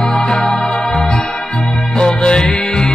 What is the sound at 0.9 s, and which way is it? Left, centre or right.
Organ, centre.